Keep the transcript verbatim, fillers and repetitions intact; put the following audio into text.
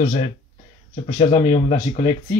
Że, że posiadamy ją w naszej kolekcji.